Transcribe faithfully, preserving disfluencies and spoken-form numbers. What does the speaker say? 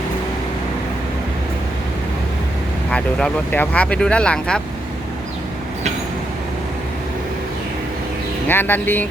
พาดูรอบรถเดี๋ยวพาไปดูด้านหลังครับ งานดันดิง